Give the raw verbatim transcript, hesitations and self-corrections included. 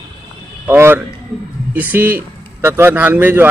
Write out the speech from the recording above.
और इसी तत्वाधान में जो।